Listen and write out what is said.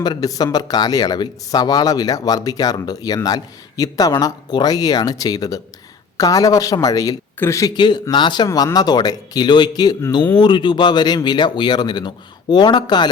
December കാലയളവിൽ സവാള വില വർദ്ധിക്കാറുണ്ട്. എന്നാൽ ഇത്തവണ കുറയുകയാണ് ചെയ്തത്. കാലവർഷ മഴയിൽ കൃഷിക്ക് നാശം വന്നതോടെ കിലോയ്ക്ക് 100 രൂപ വരെയും വില ഉയർന്നിരുന്നു. ഓണക്കാല.